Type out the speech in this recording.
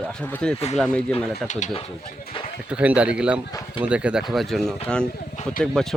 আসার পথে দেখতে পেলাম এই যে মেলাটা তোড়জোড় চলছে। একটুখানি দাঁড়িয়ে গেলাম তোমাদেরকে দেখাবার জন্য, কারণ প্রত্যেক বছর।